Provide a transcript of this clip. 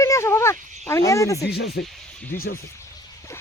নিয়ে আসো বাবা, আমি নিয়ে যাইতেছি। ডিশ আছে, ডিশ আছে।